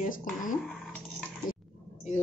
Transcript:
చేసుకున్నాము. ఇది.